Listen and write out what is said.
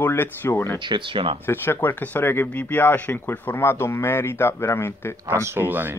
Collezione. Eccezionale. Se c'è qualche storia che vi piace in quel formato, merita veramente tantissimo. Assolutamente.